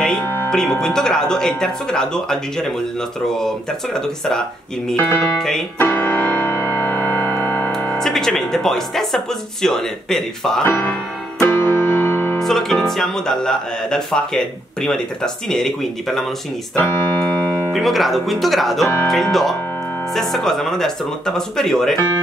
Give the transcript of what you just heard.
Primo, quinto grado, e il terzo grado aggiungeremo il nostro terzo grado che sarà il Mi, ok? Semplicemente poi stessa posizione per il Fa, solo che iniziamo dal Fa che è prima dei tre tasti neri, quindi per la mano sinistra primo grado, quinto grado, che è il Do, stessa cosa mano destra un'ottava superiore.